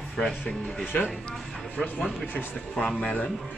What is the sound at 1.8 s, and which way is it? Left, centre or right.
Speech, centre.